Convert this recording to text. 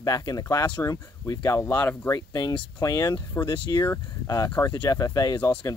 Back in the classroom. We've got a lot of great things planned for this year. Carthage FFA is also going to